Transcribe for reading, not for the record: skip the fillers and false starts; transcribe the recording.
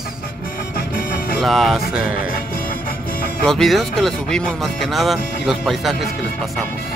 Los videos que les subimos más que nada y los paisajes que les pasamos.